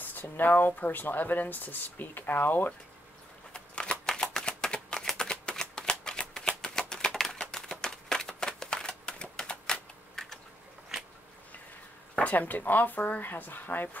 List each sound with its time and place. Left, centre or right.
0.0 s speech: left
3.5 s shuffling cards: left
4.1 s a sound: centre
7.8 s typewriter: centre
12.2 s speech: left